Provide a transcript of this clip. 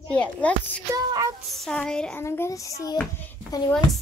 Yeah, let's go outside and I'm gonna see if anyone's